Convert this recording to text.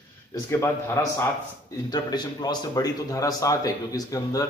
इसके बाद धारा 7 इंटरप्रिटेशन क्लॉज से बड़ी तो धारा 7 है, क्योंकि इसके अंदर।